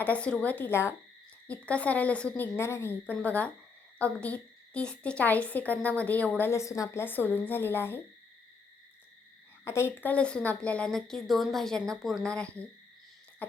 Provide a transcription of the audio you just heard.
आता सुरुवातीला इतका सारा लसूण निघणार नाही, पण बघा अगदी 30 ते 40 सेकंदामध्ये एवढा लसूण आपला सोलून झालेला आहे. आता इतका लसूण आपल्याला नक्कीच 2 भाज्यांना पुरणार आहे.